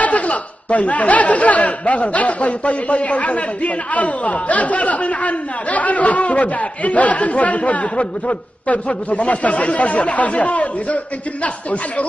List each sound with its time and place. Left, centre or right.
0.0 s speech: left